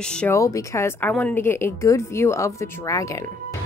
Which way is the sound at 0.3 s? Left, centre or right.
Left.